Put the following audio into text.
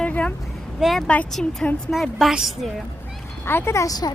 Ve bahçemi tanıtmaya başlıyorum. Arkadaşlar.